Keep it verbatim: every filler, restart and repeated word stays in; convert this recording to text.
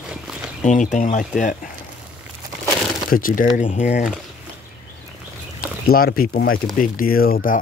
Anything like that. Put your dirt in here. A lot of people make a big deal about